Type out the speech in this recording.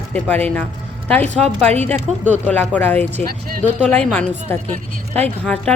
পারে না। তাই সব বাড়ি দেখো দোতলা করা হয়েছে, দোতলায় মানুষ থাকে। তাই ঘাটাল।